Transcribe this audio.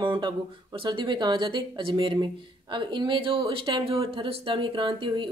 Mount Abu, और सर्दियों में कहाँ जाते? अजमेर में। अब इनमें जो इस टाइम जो 1857 की क्रांति हुई।